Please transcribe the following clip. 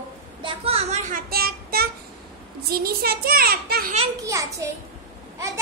দেখো আমার হাতে একটা জিনিস আছে আর একটা হ্যাঙ্কি আছে।